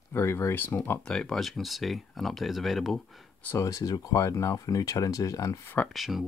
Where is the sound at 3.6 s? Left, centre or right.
Left.